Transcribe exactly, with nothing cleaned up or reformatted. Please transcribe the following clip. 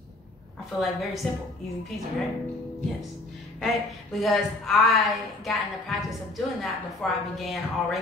I feel like very simple, easy peasy, right? Yes. Right? Because I got in the practice of doing that before I began already.